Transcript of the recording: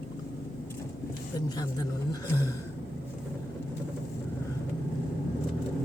เป็นข้ามถนน